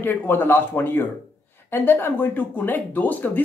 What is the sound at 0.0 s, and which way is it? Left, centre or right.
Speech, left.